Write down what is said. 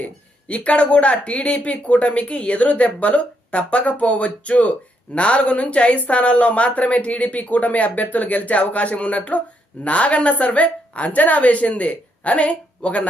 ఇక్కడ కూడా టీడీపీ కూటమికి ఎదురు దెబ్బలు తప్పకపోవచ్చు. 4 నుంచి 5 స్థానాల్లో మాత్రమే టీడీపీ కూటమి అభ్యర్థులు గెలిచే అవకాశం ఉన్నట్లు నాగన్న సర్వే అంచనా వేసింది అని ఒక.